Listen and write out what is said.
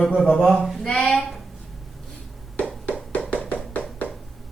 할 거야, 봐봐. 네.